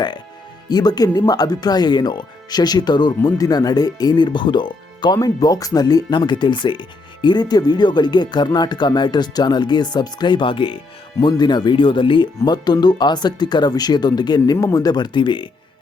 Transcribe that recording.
ಈ ಬಗ್ಗೆ ನಿಮ್ಮ ಅಭಿಪ್ರಾಯ ಏನು? ಶಶಿ ತರೂರ್ ಮುಂದಿನ ನಡೆ ಏನಿರಬಹುದು? ಕಾಮೆಂಟ್ ಬಾಕ್ಸ್ನಲ್ಲಿ ನಮಗೆ ತಿಳಿಸಿ. ಈ ರೀತಿಯ ವಿಡಿಯೋಗಳಿಗೆ ಕರ್ನಾಟಕ ಮ್ಯಾಟರ್ಸ್ ಚಾನಲ್ಗೆ ಸಬ್ಸ್ಕ್ರೈಬ್ ಆಗಿ. ಮುಂದಿನ ವಿಡಿಯೋದಲ್ಲಿ ಮತ್ತೊಂದು ಆಸಕ್ತಿಕರ ವಿಷಯದೊಂದಿಗೆ ನಿಮ್ಮ ಮುಂದೆ ಬರ್ತೀವಿ.